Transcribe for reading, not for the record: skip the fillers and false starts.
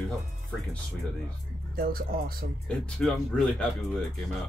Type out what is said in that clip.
Dude, how freaking sweet are these? That looks awesome. I'm really happy with the way it came out.